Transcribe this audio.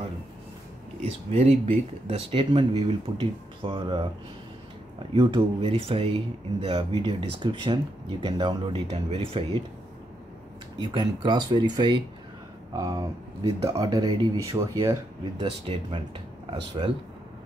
Is very big. The statement we will put it for you to verify in the video description. You can download it and verify it. You can cross verify with the order ID we show here with the statement as well.